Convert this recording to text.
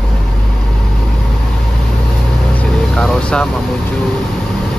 Jadi Karossa Mamuju.